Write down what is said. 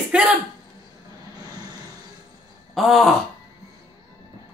Hit him! Ah!